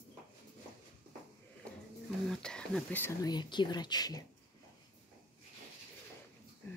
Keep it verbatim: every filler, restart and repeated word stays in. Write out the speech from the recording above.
От, написано, які врачі.